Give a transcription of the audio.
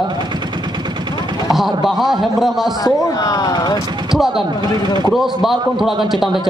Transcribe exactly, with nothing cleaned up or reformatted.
और बाहा हेम्ब्रम शॉट थोड़ा गन क्रॉस बार कोन थोड़ा गन चेतान।